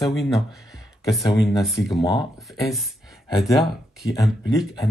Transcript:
كتساوي لنا سيغما في S. هذا qui implique.